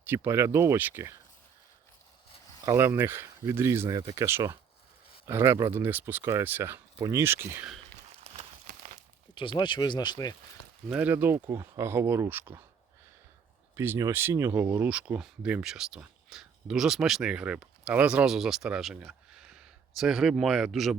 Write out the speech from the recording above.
Типа рядовочки, але в них відрізнення таке, що ребра до них спускаються по ніжки. То значить, ви знайшли не рядовку, а говорушку. Пізню осінню говорушку димчасту. Дуже смачний гриб, але зразу застереження. Цей гриб має дуже